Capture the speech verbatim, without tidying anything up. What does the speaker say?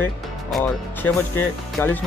और छः बज के चालीस।